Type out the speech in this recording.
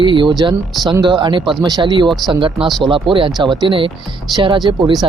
युवजन संघ आणि पद्मशाली युवक संघटना सोलापूर यांच्या वतीने शहराचे पोलीस.